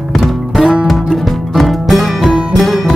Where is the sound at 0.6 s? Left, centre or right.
Right.